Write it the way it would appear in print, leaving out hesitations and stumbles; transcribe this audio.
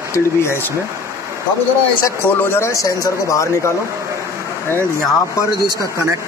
भी है इसमें। बाबू ज़रा ऐसा खोलो, ज़रा सेंसर को बाहर निकालो। एंड यहाँ पर जो इसका कनेक्ट।